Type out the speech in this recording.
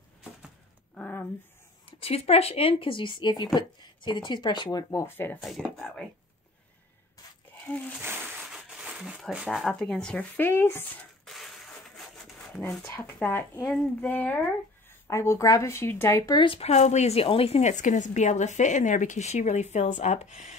toothbrush in, because you see, if you put, see, the toothbrush won't fit if I do it that way. Okay, I'm gonna put that up against her face and then tuck that in there. I will grab a few diapers, probably is the only thing that's going to be able to fit in there because she really fills up.